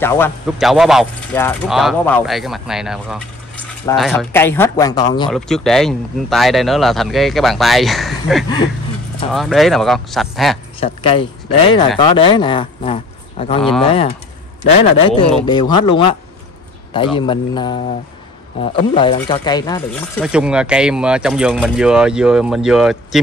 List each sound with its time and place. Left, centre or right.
0.0 s speech: centre
5.3 s speech: centre
10.8 s speech: centre
13.6 s speech: centre
13.8 s speech: centre
20.2 s speech: centre